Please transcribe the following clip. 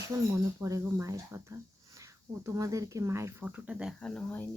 ভীষণ মনে পড়ে গো মায়ের কথা। ও তোমাদেরকে মায়ের ফটোটা দেখানো হয়নি।